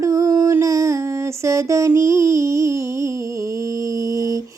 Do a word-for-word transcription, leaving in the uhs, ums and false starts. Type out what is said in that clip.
सदनी.